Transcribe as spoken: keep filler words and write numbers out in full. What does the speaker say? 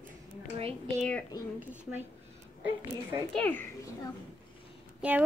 Right there, and this is my just right there. So yeah.